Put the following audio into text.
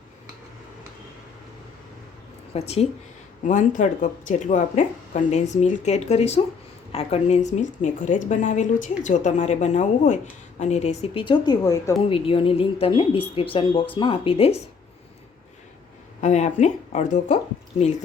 પછી 1/3 કપ જેટલું આપણે condense milk add કરીશું. આ કન્ડેન્સ મિલ્ક મેં ઘરે જ બનાવેલું છે. જો તમારે બનાવવું હોય અને રેસીપી જોતી હોય તો હું વિડીયોની લિંક તમને ડિસ્ક્રિપ્શન બોક્સમાં આપી દઈશ. હવે આપણે અડધો કપ મિલ્ક.